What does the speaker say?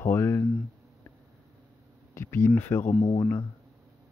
Pollen, die Bienenpheromone.